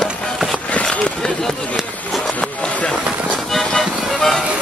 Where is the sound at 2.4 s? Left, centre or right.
Left.